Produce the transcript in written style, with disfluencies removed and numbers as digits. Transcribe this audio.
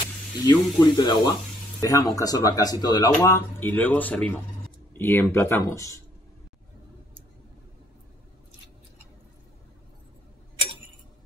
Y un culito de agua. Dejamos que absorba casi todo el agua y luego servimos. Y emplatamos.